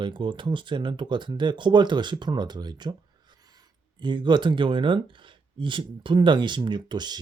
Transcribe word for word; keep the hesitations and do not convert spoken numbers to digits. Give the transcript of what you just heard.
있고 텅스텐은 똑같은데 코발트가 십 퍼센트나 들어가 있죠. 이거 같은 경우에는 이십, 분당 이십육 도씨.